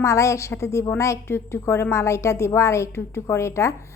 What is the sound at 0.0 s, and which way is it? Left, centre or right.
A woman's voice, left.